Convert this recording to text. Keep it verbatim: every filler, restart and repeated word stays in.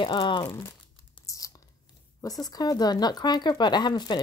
Um, what's this called? The Nutcracker, but I haven't finished.